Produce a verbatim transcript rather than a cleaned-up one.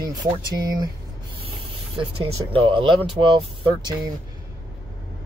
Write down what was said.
fourteen, fifteen, six, no, eleven, twelve, thirteen.